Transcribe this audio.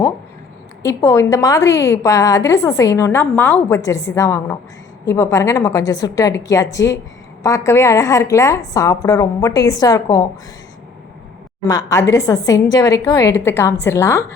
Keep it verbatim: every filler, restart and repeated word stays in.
இப்போது இந்த மாதிரி இப்போ அதிரசம் செய்யணுன்னா மாவு பச்சரிசி தான் வாங்கணும். இப்போ பாருங்கள், நம்ம கொஞ்சம் சுட்டு அடுக்கியாச்சு. பார்க்கவே அழகாக இருக்குல்ல, சாப்பிட ரொம்ப டேஸ்ட்டாக இருக்கும். நம்ம அதிரசம் செஞ்ச வரைக்கும் எடுத்து காமிச்சிடலாம்.